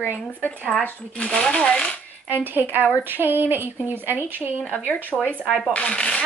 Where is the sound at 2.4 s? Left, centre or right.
Right.